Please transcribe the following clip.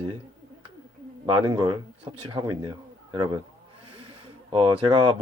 많은 걸 섭취를 하고 있네요. 여러분, 제가.